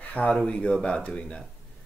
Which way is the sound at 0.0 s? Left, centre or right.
Centre.